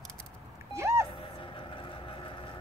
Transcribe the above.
Yes.